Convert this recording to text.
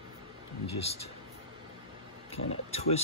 And just kind of twist.